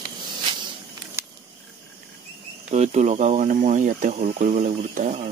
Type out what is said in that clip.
তো এইটো লগাবৰ কাৰণে মই ইয়াতে হোল কৰিব লাগিব দুটা।